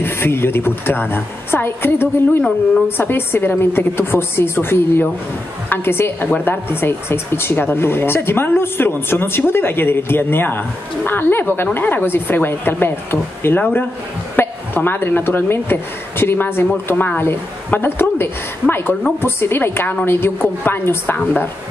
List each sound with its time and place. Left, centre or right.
0.0 s a woman's voice: left
6.3 s a woman's voice: left
6.7 s a woman's voice: left
16.9 s a woman's voice: left